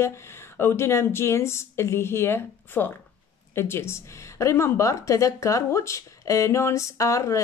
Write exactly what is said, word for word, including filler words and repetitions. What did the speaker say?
و denim jeans اللي هي four الجينز. Remember، تذكر، which nouns are.